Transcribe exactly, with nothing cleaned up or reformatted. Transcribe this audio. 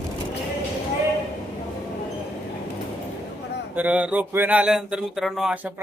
तर रोपवेनं आल्यानंतर मित्रांनो, अशा.